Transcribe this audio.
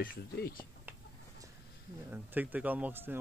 500 değil ki. Yani tek tek almak isteyen.